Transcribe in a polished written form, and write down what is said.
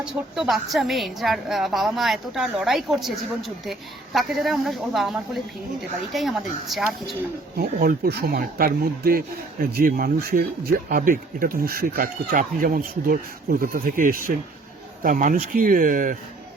ছোট্ট বাচ্চা মেয়ে যার বাবা মা এতটা লড়াই করছে জীবন যুদ্ধে, তাকে যাতে আমরা ওর বাবা মার কোলে ফিরিয়ে দিতে পারি, এটাই আমাদের ইচ্ছে, আর কিছু না। অল্প সময়, তার মধ্যে যে মানুষের যে আবেগ, এটা তো নিশ্চয়ই কাজ করছে। আপনি যেমন সুদূর কলকাতা থেকে এসছেন, তা মানুষ কি